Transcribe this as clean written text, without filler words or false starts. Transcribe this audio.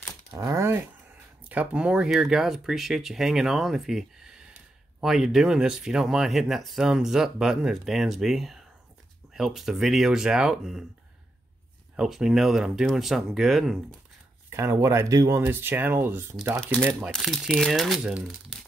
All right, a couple more here, guys. Appreciate you hanging on. If you, while you're doing this, if you don't mind hitting that thumbs up button, there's Dansby. Helps the videos out and helps me know that I'm doing something good. And kind of what I do on this channel is document my TTMs and